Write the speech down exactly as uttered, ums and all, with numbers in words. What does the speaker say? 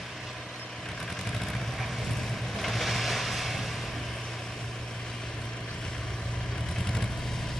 (no speech)